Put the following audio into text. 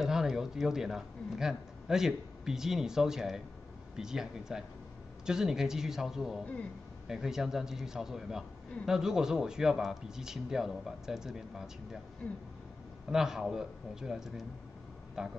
有它的优点啊，你看，而且笔记你收起来，笔记还可以在，就是你可以继续操作哦。也可以像这样继续操作，有没有？那如果说我需要把笔记清掉了，我在这边把它清掉。那好了，我就来这边打个。